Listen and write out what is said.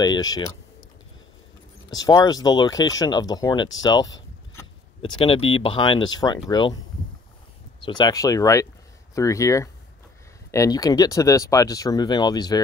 Issue. As far as the location of the horn itself, it's going to be behind this front grille. So it's actually right through here. And you can get to this by just removing all these